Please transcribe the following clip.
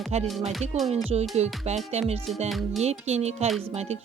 Karizmatik oyuncu Gökberk Demirci'den yepyeni karizmatik.